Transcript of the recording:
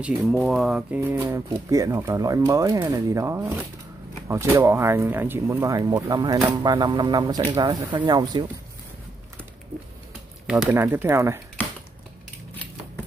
Chị mua cái phụ kiện hoặc là lõi mới hay là gì đó, hoặc chế độ bảo hành, anh chị muốn bảo hành 1 năm, 2 năm, 3 năm, 5 năm, nó sẽ giá nó sẽ khác nhau một xíu. Rồi cái này tiếp theo này.